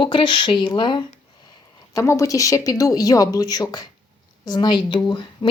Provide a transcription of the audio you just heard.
Покришила. Та, мабуть, іще піду яблучок знайду.